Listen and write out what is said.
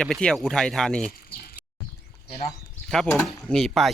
จะไปเที่ยวอุทัยธานี เห็นเนาะ ครับผมนี่ป้าย